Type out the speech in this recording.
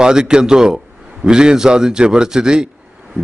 ఆధిక్యంతో విజయం సాధించే పరిస్థితి.